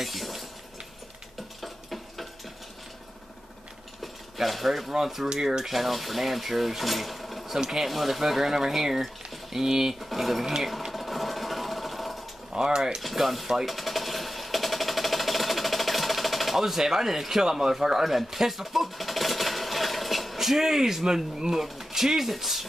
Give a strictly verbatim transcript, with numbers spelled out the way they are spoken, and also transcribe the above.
Thank you. Gotta hurry up and run through here, because I know for damn sure there's gonna be some camp motherfucker in over here. And yeah, you go over here. Alright, gunfight. I was say, if I didn't kill that motherfucker, I'd have been pissed the fuck. Jeez, man, Jesus.